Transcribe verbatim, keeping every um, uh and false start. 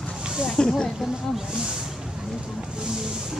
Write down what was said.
គឺអាមួយទៅអស់មែនអានេះកូនខ្លួនយើង។